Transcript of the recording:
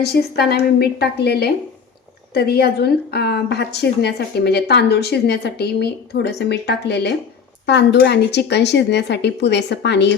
शिजताना मी मीठ टाकलेले, तरी अजून भात शिजण्यासाठी म्हणजे तांदूळ शिजण्यासाठी मी थोडंसं मीठ टाकलेले. तांदूळ आणि चिकन शिजण्यासाठी पुरेसं पाणी.